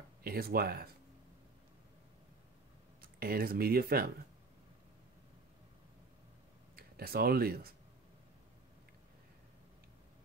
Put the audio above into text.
And his wife and his immediate family. That's all it is.